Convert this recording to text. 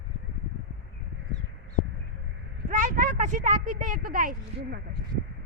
Try કરો, કશી તાકી જ નહીં એક તો ગાઈસ, ઝૂમ ના કરો.